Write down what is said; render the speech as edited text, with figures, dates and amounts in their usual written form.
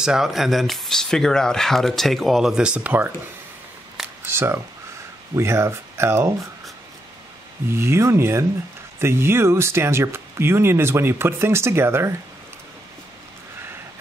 Out and then figure out how to take all of this apart. So we have L union. The U stands, your union is when you put things together.